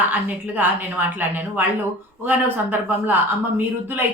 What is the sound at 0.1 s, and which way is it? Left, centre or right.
Speech, right.